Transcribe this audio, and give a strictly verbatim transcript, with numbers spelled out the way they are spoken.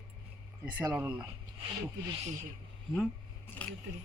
এই স্যালোয়ার ওড়না। হুম।